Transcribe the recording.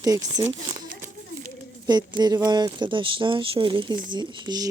Tex'in petleri var arkadaşlar. Şöyle hijyen.